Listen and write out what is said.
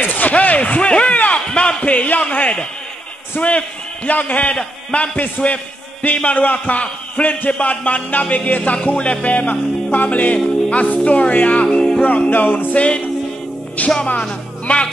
Hey, Swift, Mampi, Younghead. Swift, Younghead, Mampi Swift, Demon Rocker, Flinty Badman, Navigator, Cool FM, Family, Astoria, Broke Down, see? Come on.